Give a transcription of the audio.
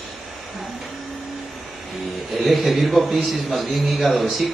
Y el eje Virgo-Piscis más bien hígado vesícula.